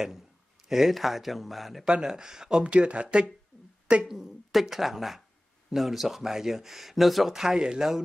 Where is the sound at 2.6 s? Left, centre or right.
Right.